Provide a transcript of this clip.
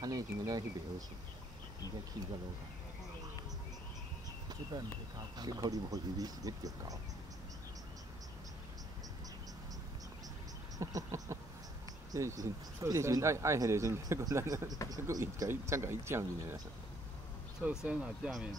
按呢时阵咱翕袂好势，真正气甲落惨。这摆毋是尻川。结果你无翕，你是咧著猴。这个时阵爱彼个时阵，结果咱阁伊共伊才共伊正面的啦。侧身啊，正面。